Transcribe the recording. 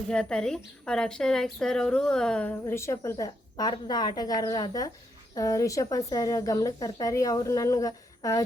ಹೇಳ್ತಾರೆ ರೀ. ಅವ್ರು ಅಕ್ಷಯ್ ನಾಯ್ಕ ಸರ್ ಅವರು ರಿಷಬ್ ಪಂತ್, ಭಾರತದ ಆಟಗಾರರಾದ ರಿಷಬ್ ಪಂತ್ ಸರ್ ಗಮ್ನಕ್ಕೆ ತರ್ತಾರೆ ರೀ. ಅವ್ರು ನನ್ಗೆ.